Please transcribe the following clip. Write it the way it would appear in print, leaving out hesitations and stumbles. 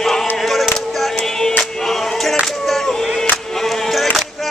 Gotta get that. Can I get that? Can I get a